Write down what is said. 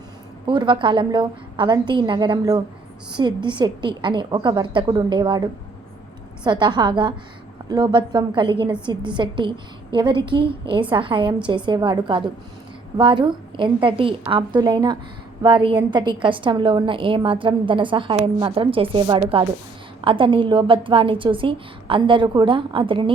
పూర్వకాలంలో అవంతి నగరంలో సిద్దిశెట్టి అనే ఒక వర్తకుడు ఉండేవాడు. స్వతహాగా లోభత్వం కలిగిన సిద్దిశెట్టి ఎవరికీ ఏ సహాయం చేసేవాడు కాదు. వారు ఎంతటి ఆప్తులైనా, వారు ఎంతటి కష్టంలో ఉన్నా ఏమాత్రం ధన సహాయం మాత్రం చేసేవాడు కాదు. అతని లోభత్వాన్ని చూసి అందరూ కూడా అతనిని.